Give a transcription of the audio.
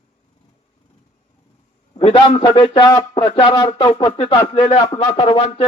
विधानसभेच्या प्रचारार्थ उपस्थित असलेले आपणा सर्वांचे.